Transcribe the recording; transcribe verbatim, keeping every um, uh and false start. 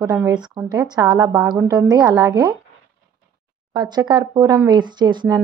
వేసుకుంటే చాలా బాగుంటుంది. అలాగే పచ్చకర్పూరం వేసి చేసిన.